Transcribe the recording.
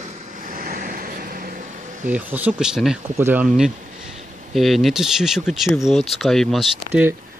細くしてね、ここで熱収縮チューブを使いまして、